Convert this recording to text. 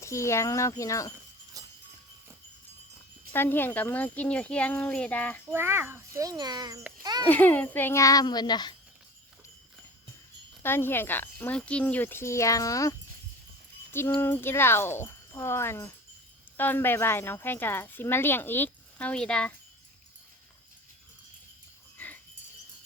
เที่ยงเนาะพี่น้อง ตอนเที่ยงกับเมื่อกินอยู่เที่ยงเลยดา ว้าว สวยงาม สวยงามเหมือนนะ ตอนเที่ยงกับเมื่อกินอยู่เที่ยง กินเหล้าพร ตอนบ่ายๆน้องแพนกับสิมาเลี้ยงอีกเนาะวีดา